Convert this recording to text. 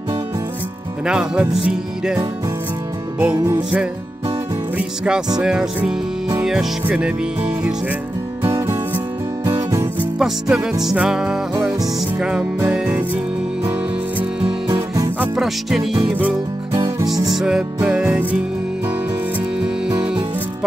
Náhle přijde bouře, blýská se a hřmí až k nevíře. Pastevec náhle zkamení a praštěný vlk zcepení.